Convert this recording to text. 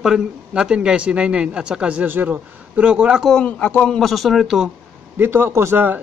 Pa rin natin guys si 99 at saka 00. Pero kung ako ang masusunod dito, dito ako sa